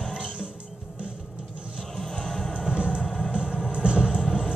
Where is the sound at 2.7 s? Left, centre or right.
Right.